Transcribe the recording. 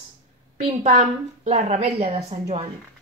Pim-pam, la revetlla de Sant Joan.